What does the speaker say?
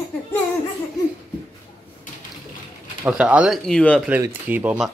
Okay, I'll let you play with the keyboard, Matt.